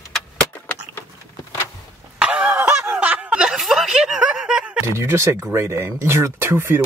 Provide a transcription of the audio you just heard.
That fucking hurt. Did you just say great aim? You're 2 feet